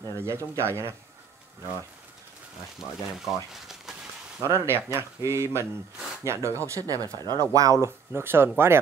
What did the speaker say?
Này là giấy chống trầy nha anh em. Rồi, đây, mở cho em coi. Nó rất là đẹp nha. Khi mình nhận được cái hộp xích này mình phải nói là wow luôn, nước sơn quá đẹp.